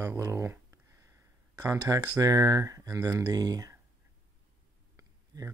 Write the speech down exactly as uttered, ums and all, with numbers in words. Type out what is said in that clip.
Little contacts there, and then the your